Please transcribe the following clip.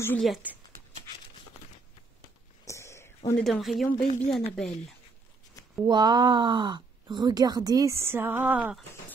Juliette. On est dans le rayon Baby Annabelle. Waouh! Regardez ça!